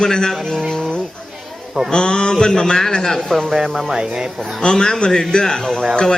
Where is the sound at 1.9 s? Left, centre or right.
Left.